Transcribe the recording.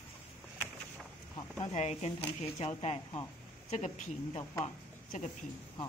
好，刚才跟同学交代哈，这个平的话，这个平哈。